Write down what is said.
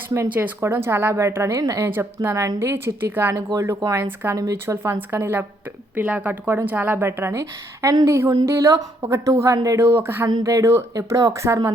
Investment చేసుకోవడం చాలా better అని నేను చెప్తున్నానండి. చిట్టి కానీ, గోల్డ్ కాయిన్స్ కానీ, మ్యూచువల్ ఫండ్స్ కానీ ఇలా కట్టుకోవడం చాలా బెటర్ అని. అండ్ ఈ హుండీలో ఒక 200, ఒక 100 ఎప్పుడో ఒకసారి మన.